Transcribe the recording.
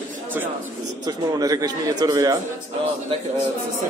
Což Molo, neřekneš mi něco do videa? No, tak co jsem